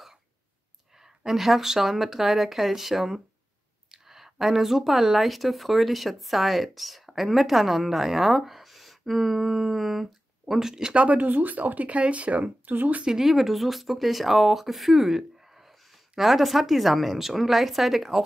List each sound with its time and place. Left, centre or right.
0.9 s speech: centre
10.5 s speech: centre
10.9 s speech: right
11.1 s speech: right
12.6 s speech: right
13.2 s speech: centre